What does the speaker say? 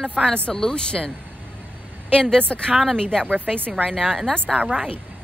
To find a solution in this economy that we're facing right now, and that's not right.